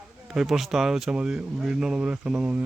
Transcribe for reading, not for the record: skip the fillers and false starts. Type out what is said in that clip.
Pipe connection താഴെ വെച്ചാൽ മതി, വീടിനോട് വരെ വെക്കണമെന്ന് പറഞ്ഞു.